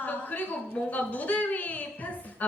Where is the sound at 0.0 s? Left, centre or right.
Left.